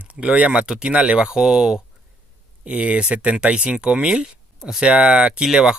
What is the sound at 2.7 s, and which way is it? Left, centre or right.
Speech, right.